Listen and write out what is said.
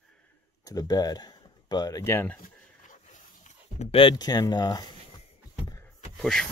to the bed. But again, the bed can push